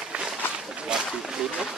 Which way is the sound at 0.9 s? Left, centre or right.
Right.